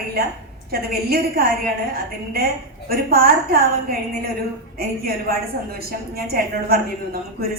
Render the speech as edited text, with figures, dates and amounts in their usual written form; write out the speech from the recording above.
അറിയില്ല, പക്ഷെ അത് വലിയൊരു കാര്യമാണ്. അതിന്റെ ഒരു പാർട്ട് ആവാൻ കഴിയുന്നതിൽ എനിക്ക് ഒരുപാട് സന്തോഷം. ഞാൻ ചേട്ടനോട് പറഞ്ഞിരുന്നു, നമുക്കൊരു